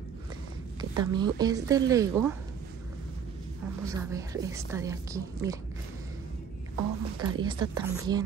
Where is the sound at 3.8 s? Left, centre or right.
Centre.